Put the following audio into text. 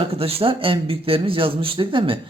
Arkadaşlar en büyüklerimiz yazmıştık değil mi?